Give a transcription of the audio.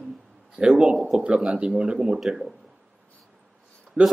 Ya wong kok goblok nganti ngono iku model apa?